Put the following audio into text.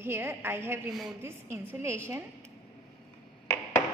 Here I have removed this insulation.